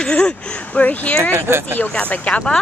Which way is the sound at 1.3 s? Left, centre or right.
Right.